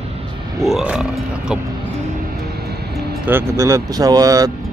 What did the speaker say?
Wah, cakep. Kita lihat pesawat.